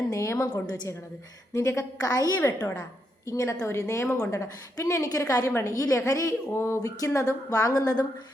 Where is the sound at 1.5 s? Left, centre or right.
Left.